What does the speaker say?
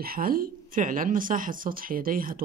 الحل فعلا مساحة سطح يديها.